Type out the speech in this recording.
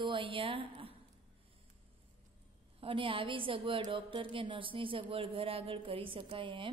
તો અહીંયા અને આવી સગવડ, ડૉક્ટર કે નર્સની સગવડ ઘર આગળ કરી શકાય એમ.